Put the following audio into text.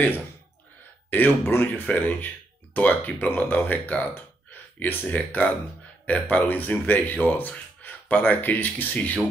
Beleza? Eu, Bruno Diferente, estou aqui para mandar um recado. E esse recado é para os invejosos, para aqueles que se julgam.